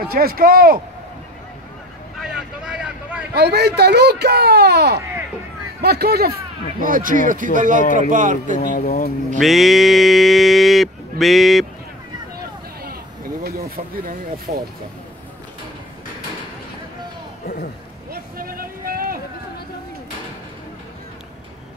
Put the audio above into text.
Francesco! Aumenta Luca! Ma cosa? Ma girati dall'altra parte. Madonna. Beep, beep. Me li vogliono far dire a forza.